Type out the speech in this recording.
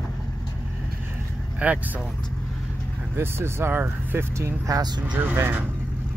Excellent. And this is our 15-passenger van.